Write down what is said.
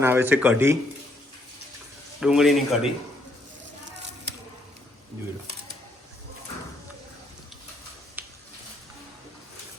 આવે છે કઢી, ડુંગળીની કઢી, જોઈ લો.